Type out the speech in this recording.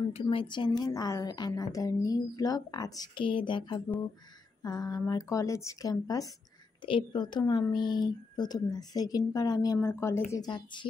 To my channel R another new blog. আজকে দেখাবো আমার কলেজ ক্যাম্পাস। এই প্রথম আমি, প্রথম না, সেকেন্ডবার আমি আমার কলেজে যাচ্ছি।